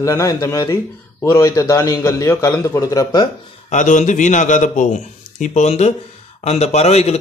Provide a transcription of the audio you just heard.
இல்லைன்னா இந்த மாதிரி ஊற வைத்த தானியங்கள்லையோ கலந்து கொடுக்குறப்ப அது வந்து வீணாகாத போகும். இப்போ வந்து அந்த பறவைகளுக்கு.